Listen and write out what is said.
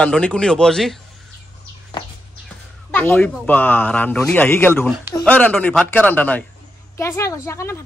ৰান্ধনী কোনি হ'ব আজি? ঐ বা, ৰান্ধনী আহি গ'ল দেখোন। ঐ ৰান্ধনী, ভাত কিয় ৰান্ধা নাই? গেছে গৈছে কাৰণে।